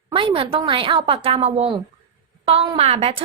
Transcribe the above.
ไม่เหมือนตรงไหนเอาปากกามาวง ต้องมา battle.